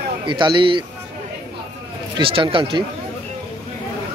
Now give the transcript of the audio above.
Italy Christian country.